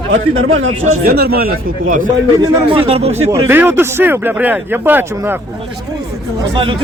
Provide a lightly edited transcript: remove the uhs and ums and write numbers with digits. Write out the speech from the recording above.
А ты нормально общаешься? Я нормально спілкувався. Ти нормально. Ти його душив, бля, блядь, я бачив нахуй.